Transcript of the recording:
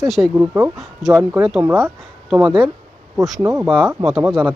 সেই গ্রুপেও জয়েন করে তোমরা তোমাদের প্রশ্ন বা মতামত জানাতে।